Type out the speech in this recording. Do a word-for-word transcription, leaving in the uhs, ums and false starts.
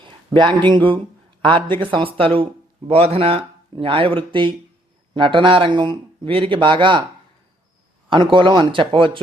Banking, ఆర్థిక సంస్థలు, బోధన, న్యాయవృత్తి, నటనా రంగం వీరికి బాగా అనుకూలం అని చెప్పవచ్చు.